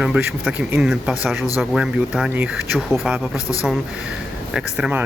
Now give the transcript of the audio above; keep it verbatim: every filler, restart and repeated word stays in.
Byliśmy w takim innym pasażu, zagłębiu tanich ciuchów, ale po prostu są ekstremalnie.